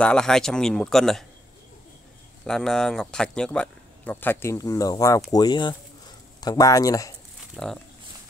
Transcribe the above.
Giá là 200.000 một cân này. Lan ngọc thạch nhé các bạn. Ngọc thạch thì nở hoa cuối tháng 3 như này. Đó.